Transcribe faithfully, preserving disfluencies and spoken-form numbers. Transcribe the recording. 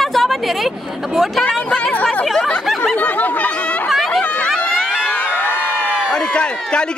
जब धेरै भोट लिएर आउनुभयो त्यसपछि अनि काली।